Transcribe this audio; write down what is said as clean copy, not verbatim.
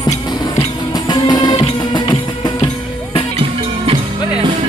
(no speech)